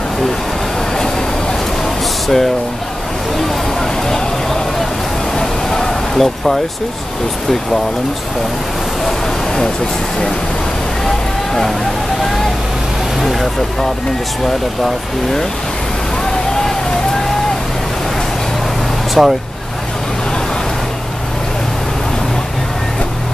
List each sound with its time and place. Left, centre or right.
2.2 s speech: centre
3.4 s a sound: centre
5.3 s vehicle: centre
6.2 s speech: centre
13.2 s vehicle: centre
19.2 s speech: centre